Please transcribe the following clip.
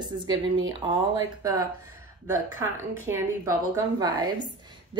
This is giving me all like the cotton candy bubblegum vibes.